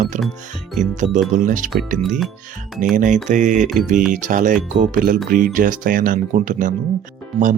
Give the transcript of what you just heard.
మాత్రం ఇంత bubble NEFT పెట్టింది. నేనైతే ఇవి చాలా ఎక్కువ పిల్లలు బ్రీడ్ చేస్తాయని అనుకుంటున్నాను. మన.